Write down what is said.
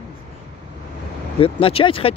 Вот начать хотя.